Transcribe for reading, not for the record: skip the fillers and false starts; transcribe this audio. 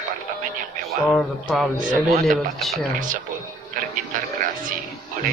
Apartemen yang mewah. For the public Semua available tempat-tempat chair. Tersebut terintegrasi oleh.